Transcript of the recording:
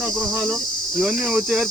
గృహాలు ఇవన్నీ వచ్చే.